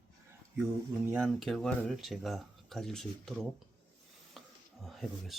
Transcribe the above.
유의미한 결과를 제가 가질 수 있도록 해보겠습니다.